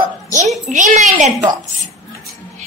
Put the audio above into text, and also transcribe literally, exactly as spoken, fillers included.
In remainder box.